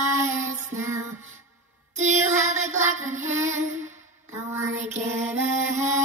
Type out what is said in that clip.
Now. Do you have a Glock on hand? I wanna get ahead.